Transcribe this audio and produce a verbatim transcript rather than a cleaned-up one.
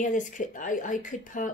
Yeah, this could I, I could part.